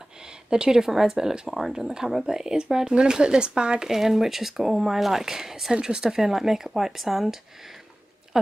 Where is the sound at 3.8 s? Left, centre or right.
Centre.